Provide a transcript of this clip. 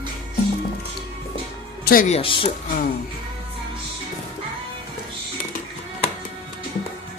这个也是。